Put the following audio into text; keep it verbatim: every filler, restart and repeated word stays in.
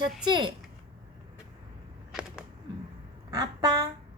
셨지? 응. 아빠.